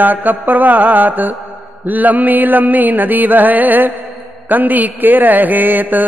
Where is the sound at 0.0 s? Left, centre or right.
Right.